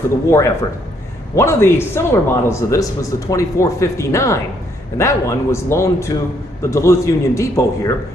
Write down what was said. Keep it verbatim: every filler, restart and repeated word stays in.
For the war effort. One of the similar models of this was the twenty-four fifty-nine, and that one was loaned to the Duluth Union Depot here.